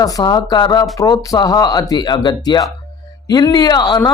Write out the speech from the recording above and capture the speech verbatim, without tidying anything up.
ಸಹಕಾರ, ಪ್ರೋತ್ಸಾಹ ಅತಿ ಅಗತ್ಯ. ಇಲ್ಲಿಯ ಅನಾ.